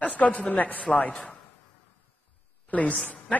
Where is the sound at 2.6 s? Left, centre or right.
Left.